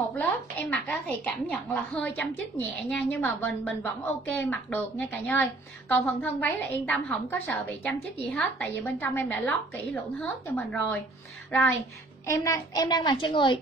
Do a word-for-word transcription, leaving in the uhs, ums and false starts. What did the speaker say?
Một lớp em mặc á, thì cảm nhận là hơi châm chích nhẹ nha, nhưng mà mình mình vẫn ok mặc được nha cả nhà ơi. Còn phần thân váy là yên tâm, không có sợ bị châm chích gì hết, tại vì bên trong em đã lót kỹ lưỡng hết cho mình rồi. Rồi em đang em đang mặc trên người.